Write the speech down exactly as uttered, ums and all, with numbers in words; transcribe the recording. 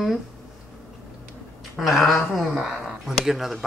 Let me get another bite.